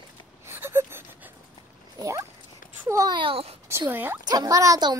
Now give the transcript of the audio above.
요? 추워요. 추워요? 잠바라도.